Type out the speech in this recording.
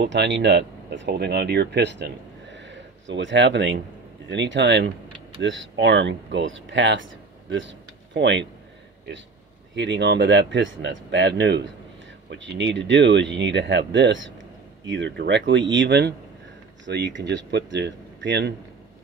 Tiny nut that's holding onto your piston. So what's happening is anytime this arm goes past this point, it's hitting onto that piston. That's bad news. What you need to do is you need to have this either directly even, so you can just put the pin